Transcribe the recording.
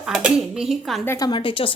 आधी मी ही कांदा टमाट्याच्या.